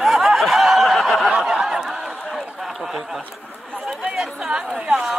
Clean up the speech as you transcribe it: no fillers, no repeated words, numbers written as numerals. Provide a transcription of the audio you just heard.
Okay, passt.